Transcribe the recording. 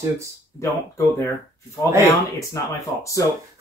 Don't go there. If you fall down, it's not my fault. So.